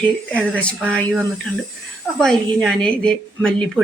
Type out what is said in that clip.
ഏകദേശം ആയി വന്നിട്ടുണ്ട്. അപ്പോൾ അതിലേക്ക് ഞാൻ ഇത് മല്ലിപ്പൊടി.